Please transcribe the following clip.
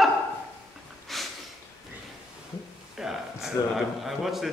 Yeah, I watched it.